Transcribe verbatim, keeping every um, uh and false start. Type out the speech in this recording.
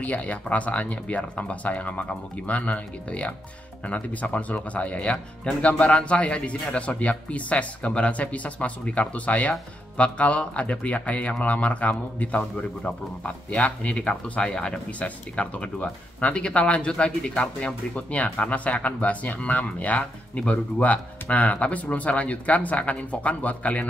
Ya perasaannya biar tambah sayang sama kamu gimana gitu ya. Nah, nanti bisa konsul ke saya ya. Dan gambaran saya di sini ada zodiak Pisces. Gambaran saya Pisces masuk di kartu saya, bakal ada pria kaya yang melamar kamu di tahun dua ribu dua puluh empat ya. Ini di kartu saya ada Pisces di kartu kedua. Nanti kita lanjut lagi di kartu yang berikutnya karena saya akan bahasnya enam ya. Ini baru dua. Nah, tapi sebelum saya lanjutkan, saya akan infokan buat kalian.